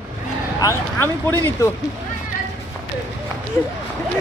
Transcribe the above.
আমি করিনি তো।